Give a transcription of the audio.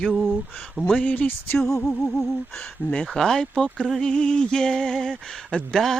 Милістю нехай покриє.